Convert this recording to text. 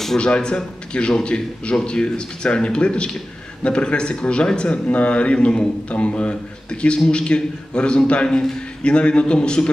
Кружальця, такі жовті спеціальні плиточки. На перехресті Кружальця, на рівному там такі смужки горизонтальні. І навіть на тому супер.